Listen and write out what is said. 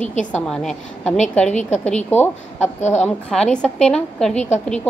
के समान है। हमने कड़वी ककड़ी को अब हम खा नहीं सकते ना, कड़वी ककड़ी को।